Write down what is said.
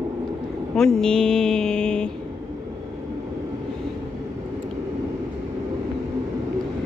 Muni.